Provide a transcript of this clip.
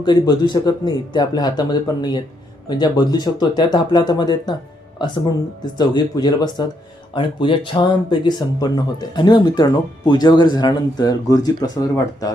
कधी बदलू शकत नाही, ते आपल्या हातामध्ये पण नाही आहेत, पण ज्या बदलू शकतो त्या तर आपल्या हातामध्ये आहेत ना, असं म्हणून ते चौघे पूजेला बसतात आणि पूजा छानपैकी संपन्न होते. आणि मग मित्रांनो, पूजा वगैरे झाल्यानंतर गुरुजी प्रसाद वाटतात.